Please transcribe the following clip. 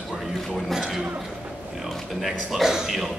Where you're going into, the next level deal.